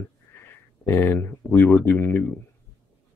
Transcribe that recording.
And we will do new.